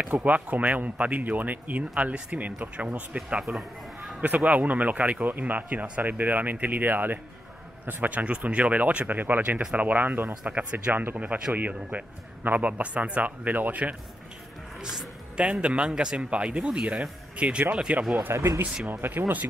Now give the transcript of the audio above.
Ecco qua com'è un padiglione in allestimento, cioè uno spettacolo. Questo qua uno me lo carico in macchina, sarebbe veramente l'ideale. Adesso facciamo giusto un giro veloce perché qua la gente sta lavorando, non sta cazzeggiando come faccio io, dunque una roba abbastanza veloce. Stand Manga Senpai, devo dire che girare la fiera vuota è bellissimo perché uno si